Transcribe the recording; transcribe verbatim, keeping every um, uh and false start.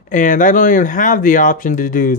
And I don't even have the option to do